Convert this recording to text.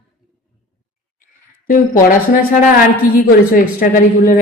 তুমি পড়াশোনা ছাড়া আর কি কি করেছো এক্সট্রা কারিকুলার?